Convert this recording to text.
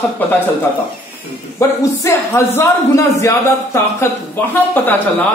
पता चलता था, बट उससे 1000 गुना ज्यादा ताकत वहां पता चला।